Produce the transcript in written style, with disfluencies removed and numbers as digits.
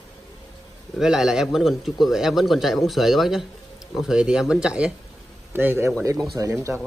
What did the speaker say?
Với lại là em vẫn còn chạy bóng sưởi các bác nhé. Bóng sưởi thì em vẫn chạy ấy. Đây em còn ít bóng sưởi này em cho các bác.